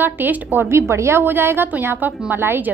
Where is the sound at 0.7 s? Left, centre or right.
Right.